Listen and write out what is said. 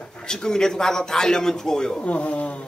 지금이라도 가서 다 하려면 줘요.